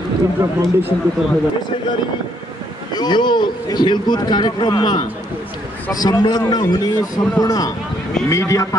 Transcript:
Intra फाउन्डेसनको तर्फबाट। त्यसै गरी यो खेलकुद कार्यक्रममा संलग्न हुने सम्पूर्ण मिडिया।